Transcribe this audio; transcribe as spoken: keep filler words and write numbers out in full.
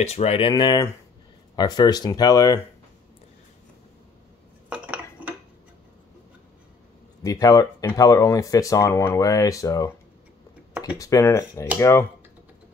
It's right in there. Our first impeller. The impeller, impeller only fits on one way, so keep spinning it. There you go.